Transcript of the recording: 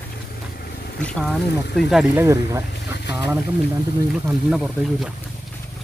ഈ സാധനം മൊത്തം ഇതിന്റെ അടിയിലാണ് കയറിയിരിക്കണേ. ആളനക്കം മിണ്ടാണ്ട് കഴിയുമ്പോൾ കണ്ണിനെ പുറത്തേക്ക് വരിക.